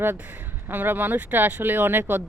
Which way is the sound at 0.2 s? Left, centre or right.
Right.